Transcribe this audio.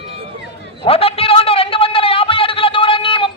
మొదటి రౌండ్ 250 అడుగుల దూరాన్ని.